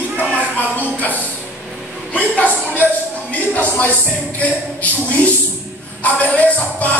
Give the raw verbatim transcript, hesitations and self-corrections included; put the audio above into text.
Mas malucas. Muitas mulheres bonitas, mas sem o quê? Juízo. A beleza passa.